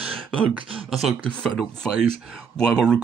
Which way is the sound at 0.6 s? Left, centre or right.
Centre.